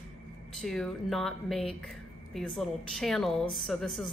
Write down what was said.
to not make these little channels. So this is